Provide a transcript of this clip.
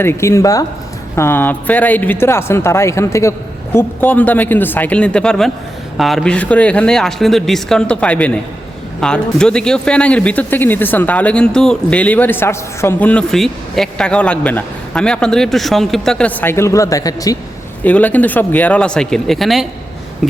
কিংবা ফেরাইট ভিতরে আছেন, তারা এখান থেকে খুব কম দামে কিন্তু সাইকেল নিতে পারবেন। আর বিশেষ করে এখানে আসলে কিন্তু ডিসকাউন্ট তো পাইবেনই। আর যদি কেউ পেনাংয়ের ভিতর থেকে নিতে চান তাহলে কিন্তু ডেলিভারি চার্জ সম্পূর্ণ ফ্রি, 1 টাকাও লাগবে না। আমি আপনাদেরকে একটু সংক্ষিপ্ত আকারে সাইকেলগুলো দেখাচ্ছি। এগুলো কিন্তু সব গিয়ারওয়ালা সাইকেল। এখানে।